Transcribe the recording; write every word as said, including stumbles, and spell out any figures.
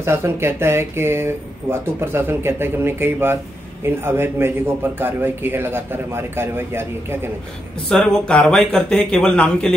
प्रशासन कहता है कि वाहतूक प्रशासन कहता है कि हमने कई बार इन अवैध मैजिकों पर कार्रवाई की है, लगातार हमारी कार्रवाई जारी है, क्या कहना चाहेंगे? सर, वो कार्रवाई करते हैं केवल नाम के लिए।